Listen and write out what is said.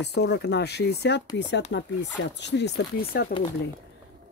40 на 60, 50 на 50. 450 рублей.